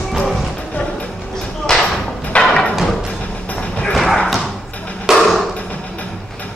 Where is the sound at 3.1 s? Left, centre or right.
Left.